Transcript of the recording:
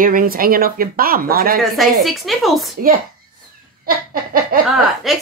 Earrings hanging off your bum. I don't going to say six nipples. Yeah. All right, next.